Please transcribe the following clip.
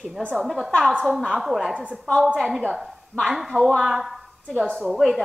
品的时候，那个大葱拿过来就是包在那个馒头啊，这个所谓的。